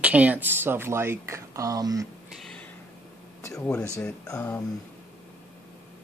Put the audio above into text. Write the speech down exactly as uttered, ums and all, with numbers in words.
Cants of like, um, what is it? Um,